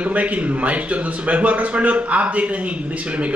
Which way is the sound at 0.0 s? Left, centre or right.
Right.